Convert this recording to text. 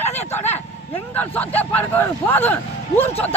எங்கள் சொத்தை படுக்கிறது போதும், ஊர் சொத்தை.